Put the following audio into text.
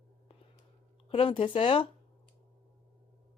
그러면 됐어요?